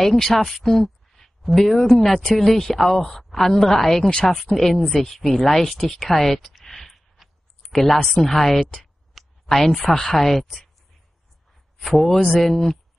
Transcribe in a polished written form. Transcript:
Eigenschaften bürgen natürlich auch andere Eigenschaften in sich, wie Leichtigkeit, Gelassenheit, Einfachheit, Frohsinn.